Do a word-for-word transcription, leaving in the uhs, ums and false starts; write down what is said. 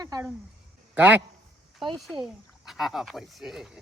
काढून. काय? पैसे. हा, पैसे.